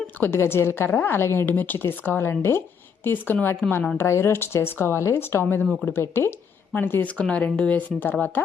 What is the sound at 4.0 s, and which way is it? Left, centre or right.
Speech, left.